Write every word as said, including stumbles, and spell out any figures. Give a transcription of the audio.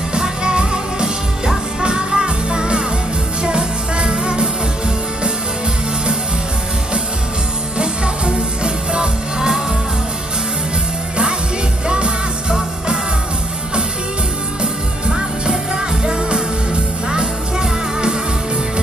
Pak déšť dostává tvá čerstvé. Město úsvit protkal, každý, kdo nás potkal, mohl říct, mám tě ráda, mám tě rád.